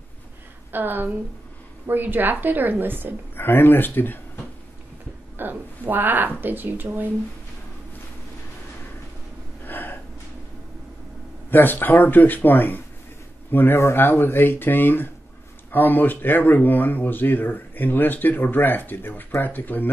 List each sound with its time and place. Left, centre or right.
0.7 s a woman's voice: right
3.3 s speech: left
5.4 s speech: right
9.7 s gasp: left
11.5 s speech: left